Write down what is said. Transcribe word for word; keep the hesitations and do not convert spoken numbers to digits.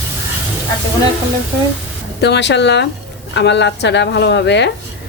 তো মাশাআল্লাহ আমার লাচ্ছাটা ভালোভাবে।